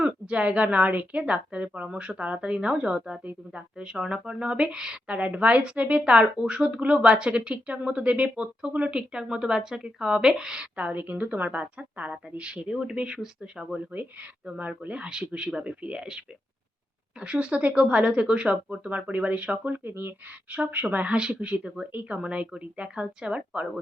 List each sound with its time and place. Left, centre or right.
0.0 s a woman's voice: right
10.8 s speech: right
13.9 s speech: right
20.9 s speech: right